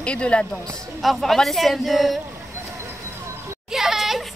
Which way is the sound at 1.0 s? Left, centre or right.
Centre.